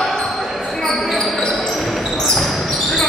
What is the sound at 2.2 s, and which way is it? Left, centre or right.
Basketball bounce, centre.